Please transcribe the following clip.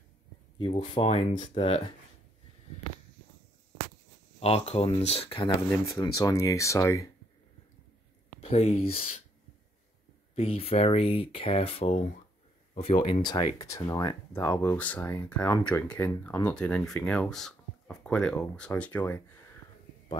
You will find that archons can have an influence on you, so please be very careful of your intake tonight, that I will say. Okay, I'm drinking, I'm not doing anything else. I've quit it all, so's Joy. Bye.